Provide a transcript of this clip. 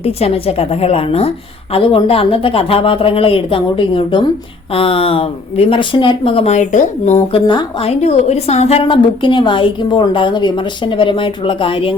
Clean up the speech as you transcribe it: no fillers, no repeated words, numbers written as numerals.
കെട്ടിച്ചമച്ച കഥകളാണ്. അതുകൊണ്ട് അന്നത്തെ കഥാപാത്രങ്ങളെ എടുത്ത് അങ്ങോട്ടും ഇങ്ങോട്ടും വിമർശനാത്മകമായിട്ട് നോക്കുന്ന, അതിന്റെ ഒരു സാധാരണ ബുക്കിനെ വായിക്കുമ്പോൾ ഉണ്ടാകുന്ന വിമർശനപരമായിട്ടുള്ള കാര്യങ്ങൾ.